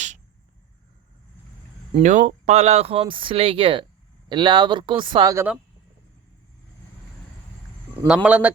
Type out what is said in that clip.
New Pala ഹോംസിലേക്ക് എല്ലാവർക്കും സ്വാഗതം. നമ്മളിന്ന്